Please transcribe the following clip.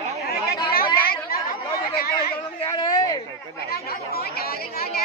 Ra đi.